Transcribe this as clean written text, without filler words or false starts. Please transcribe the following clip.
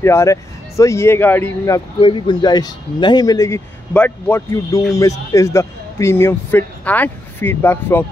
प्यार है। सो ये गाड़ी में आपको कोई भी गुंजाइश नहीं मिलेगी, but what you do miss is the premium fit and feedback from।